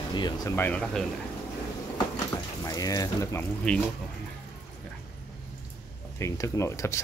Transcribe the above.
Đi ở sân bay nó đắt hơn này. Đấy, máy nước nóng Hinox rồi. Hình thức nội thất.